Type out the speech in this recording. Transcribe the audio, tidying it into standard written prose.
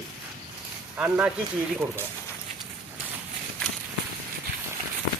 അണ്ണാക്കി ചീവി കൊടുക്കണം.